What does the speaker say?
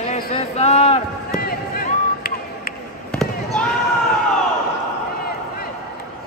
César.